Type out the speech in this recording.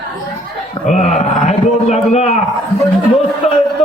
गोड लागला मस्त.